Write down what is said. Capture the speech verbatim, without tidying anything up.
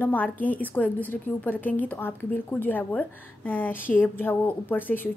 Mark किए इसको एक दूसरे के ऊपर रखेंगी तो आपकी बिल्कुल जो है वो शेप जो है वो ऊपर से।